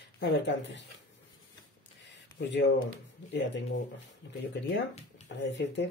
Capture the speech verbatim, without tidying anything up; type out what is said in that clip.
A ver, Cáncer. Pues yo ya tengo lo que yo quería para decirte.